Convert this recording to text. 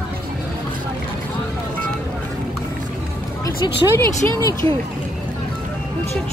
Ik zit.